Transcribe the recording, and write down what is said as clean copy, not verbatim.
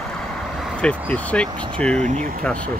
56 to Newcastle